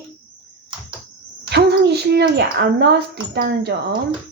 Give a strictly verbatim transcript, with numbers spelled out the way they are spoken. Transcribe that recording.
평상시 실력이 안 나올 수도 있다는 점.